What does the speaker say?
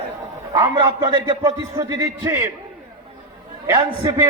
আমরা আপনাদেরকে প্রতিশ্রুতি দিচ্ছি, এনসিপি।